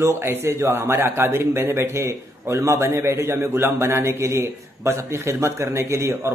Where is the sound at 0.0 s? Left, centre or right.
Right.